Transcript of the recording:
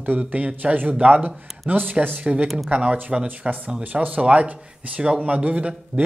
Conteúdo tenha te ajudado. Não se esqueça de se inscrever aqui no canal, ativar a notificação, deixar o seu like. E se tiver alguma dúvida,